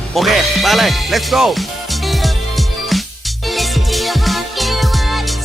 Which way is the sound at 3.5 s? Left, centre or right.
Centre.